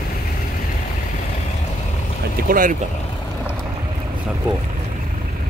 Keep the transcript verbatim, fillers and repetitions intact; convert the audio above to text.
入ってこられるかな。さあ、こう。